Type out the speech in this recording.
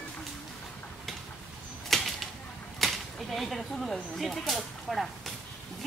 ଏଇଟା ଶୁଣୁ।